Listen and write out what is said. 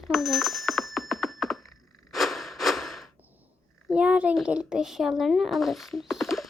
Evet. Yarın gelip eşyalarını alırsınız.